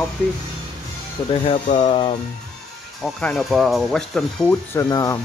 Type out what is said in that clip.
Healthy. So they have all kind of Western foods and.